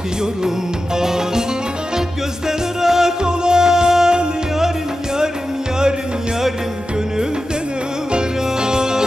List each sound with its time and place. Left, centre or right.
0.9 s music: centre
2.4 s music: centre
8.1 s music: right